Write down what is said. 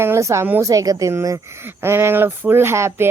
ഞങ്ങൾ സമൂസയൊക്കെ തിന്ന് അങ്ങനെ ഞങ്ങൾ ഫുൾ ഹാപ്പി.